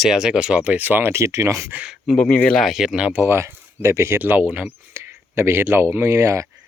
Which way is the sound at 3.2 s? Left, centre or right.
Right.